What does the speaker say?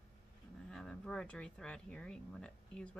And I have embroidery thread here. You can use